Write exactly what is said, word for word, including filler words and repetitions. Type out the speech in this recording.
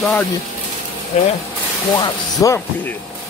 É com a Zamp.